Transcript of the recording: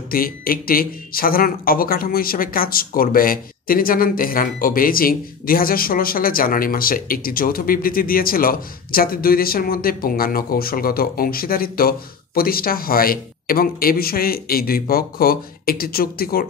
চুক্তি একটি সাধারণ অবকাঠামো হিসেবে কাজ করবে। তিনি জানান, তেহরান ও বেইজিং 2016 সালে জানুয়ারি মাসে একটি যৌথ বিবৃতি দিয়েছিল, যাতে দুই দেশের মধ্যে পুঙ্খানু কৌশলগত অংশীদারিত্ব প্রতিষ্ঠা হয় এবং এ বিষয়ে এই দুই পক্ষ একটি চুক্তি।